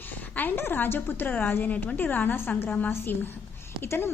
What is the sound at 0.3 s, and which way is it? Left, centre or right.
A woman's voice, left.